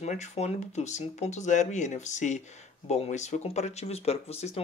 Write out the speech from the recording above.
Smartphone, Bluetooth 5.0 e NFC. Bom, esse foi o comparativo, espero que vocês tenham